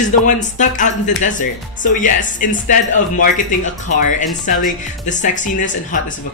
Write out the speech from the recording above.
Is the one stuck out in the desert. So yes, instead of marketing a car and selling the sexiness and hotness of a